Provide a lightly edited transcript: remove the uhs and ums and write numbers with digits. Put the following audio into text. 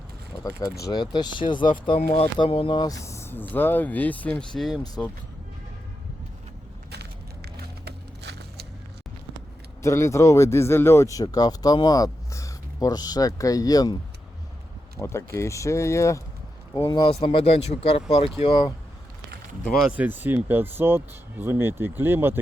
Отака джета ще з автоматом у нас за 8700. 3-літровий дизельочок, автомат, Porsche Cayenne. Отакий ще є у нас на майданчику Карпарк 27 500. Зумійте, і клімат, і